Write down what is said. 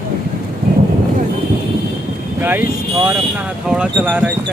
Guys Thor अपना हथौड़ा चला रहा है।